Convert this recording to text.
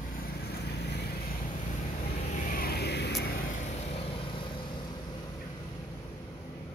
(no speech)